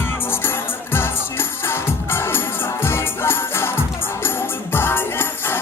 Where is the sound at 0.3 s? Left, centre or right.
Left.